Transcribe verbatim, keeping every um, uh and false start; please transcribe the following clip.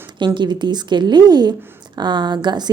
ఇంక ఇవి తీసుకెళ్ళి.